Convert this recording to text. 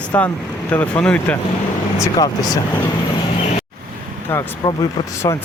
Стан, телефонуйте, цікавтеся. Так, спробую проти сонця.